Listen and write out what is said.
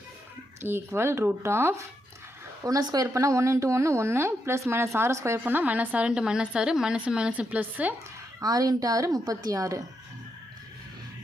Equal root of ஒன்று square பண்ணால் ஒன்று இன்ட்டு ஒன்று ஒன்று, ப்ளஸ் மைனஸ் ஆறு ஸ்கொயர் பண்ணால் மைனஸ் ஆறு இன்ட்டு மைனஸ் ஆறு, minus minus plus, ஆறு இன்ட்டு ஆறு 36.